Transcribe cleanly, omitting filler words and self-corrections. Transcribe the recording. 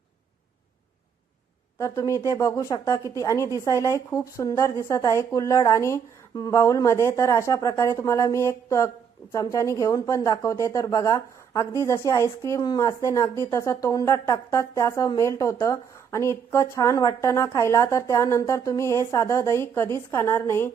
तर तुम्ही इथे बघू शकता किती आणि दिसायलाही खूप सुंदर दिसत आहे कुल्हड आणि बाउलमध्ये. तर अशा प्रकारे तुम्हाला मी एक चमच्यानी घेऊन पण दाखवते. तर बघा, अगदी जशी आईस्क्रीम असते ना, अगदी तसं तोंडात टाकतात ते असं मेल्ट होतं आणि इतकं छान वाटतं ना खायला. तर त्यानंतर तुम्ही हे साधं दही कधीच खाणार नाही.